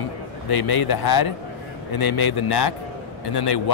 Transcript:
They made the head and they made the neck, and then they